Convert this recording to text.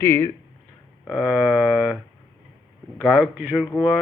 গায়ক কিশোর কুমার।